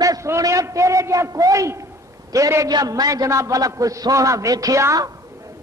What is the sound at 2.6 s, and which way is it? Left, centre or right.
A man's voice, right.